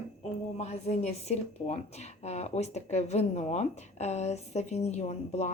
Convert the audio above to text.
У магазині Сільпо ось таке вино Савіньйон Блан.